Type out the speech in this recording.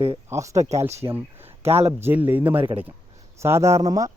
ஆஸ்டோ calcium, கேலப் gel இந்த மாதிரி கிடைக்கும். சாதாரணமாக.